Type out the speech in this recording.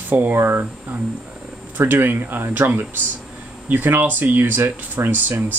For doing drum loops. You can also use it, for instance,